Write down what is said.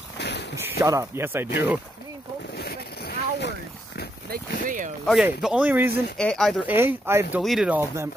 Shut up. Yes, I do. Me and Colton spent hours making videos. Okay, the only reason, either A, I've deleted all of them,